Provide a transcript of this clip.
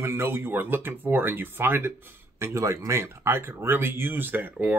Know you are looking for, and you find it and you're like, man, I could really use that. Or